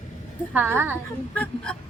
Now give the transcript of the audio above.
Hi!